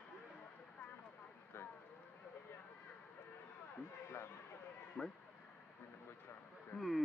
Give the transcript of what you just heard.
ទេឡាម ម៉េច? មានអ្នកមើលច្រើន។